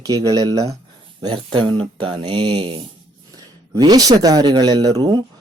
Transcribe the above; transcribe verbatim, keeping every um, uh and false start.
ಗಳೆಲ್ಲ ವ್ಯರ್ಥವೆನ್ನುತ್ತಾನೆ. ವೇಷಧಾರಿಗಳೆಲ್ಲರೂ.